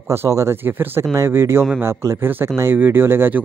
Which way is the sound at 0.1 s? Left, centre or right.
Right.